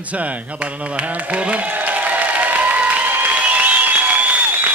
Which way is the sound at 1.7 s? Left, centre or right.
Right.